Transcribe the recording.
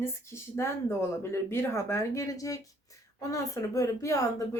Kişiden de olabilir. Bir haber gelecek. Ondan sonra böyle bir anda böyle